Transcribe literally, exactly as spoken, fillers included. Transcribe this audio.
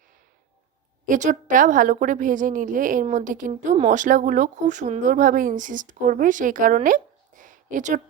এঁচোড়টা ভালো করে ভেজে নিলে এর মধ্যে কিন্তু মশলাগুলো খুব সুন্দরভাবে ইনসিস্ট করবে, সেই কারণে এঁচোড়।